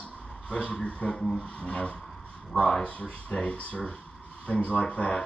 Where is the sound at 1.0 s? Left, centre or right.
Left.